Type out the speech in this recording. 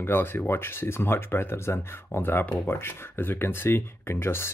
Galaxy Watch is much better than on the Apple Watch. As you can see, you can just